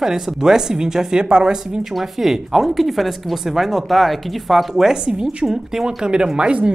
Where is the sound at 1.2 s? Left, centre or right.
Right.